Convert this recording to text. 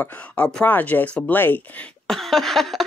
Or projects for Blake.